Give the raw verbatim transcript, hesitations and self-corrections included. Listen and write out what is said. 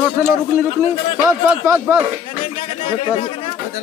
चलो रुकनी रुकनी, बस बस बस बस बस।